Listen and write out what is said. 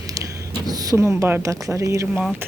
Sunum bardakları 26.